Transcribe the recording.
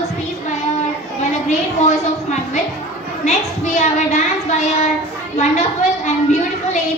Speech by the great voice of Manvit. Next, we have a dance by our wonderful and beautiful 8th